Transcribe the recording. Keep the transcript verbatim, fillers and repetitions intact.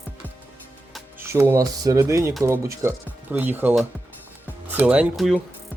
Що у нас всередині? Коробочка приїхала ціленькою.